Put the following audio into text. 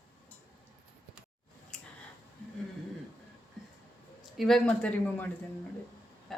ಇವಾಗ ಮತ್ತೆ ರಿಮೂವ್ ಮಾಡಿದ್ದೀನಿ ನೋಡಿ.